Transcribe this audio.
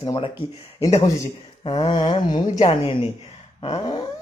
ସିନେମାଟା କି ଏନ୍ତା ହସୁଛି। ହଁ, ମୁଁ ଜାଣିନି।